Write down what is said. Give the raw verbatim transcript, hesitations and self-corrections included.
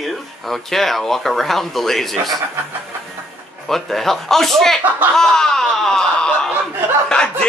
Okay, I walk around the lasers. What the hell? Oh shit! Ah! God damn.